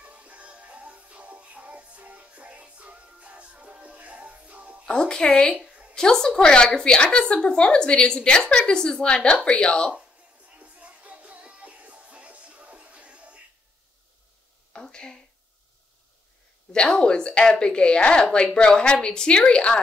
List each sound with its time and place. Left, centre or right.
0.0 s music: right
4.8 s a woman's voice: centre
10.5 s music: right
14.7 s a sound: centre
16.7 s a woman's voice: centre